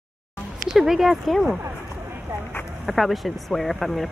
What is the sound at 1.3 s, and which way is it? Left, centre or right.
Speech, centre.